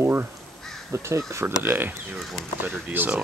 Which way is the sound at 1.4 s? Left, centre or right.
Right.